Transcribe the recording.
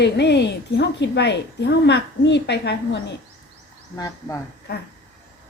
ขในที่เฮาคิดไว้ที่เฮามักมีไปคะงวดนี้ มักบ่ ค่ะ